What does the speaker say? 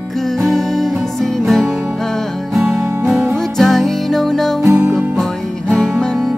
คือสิแม่นอ้ายหัวใจเน่าๆก็ปล่อยให้มัน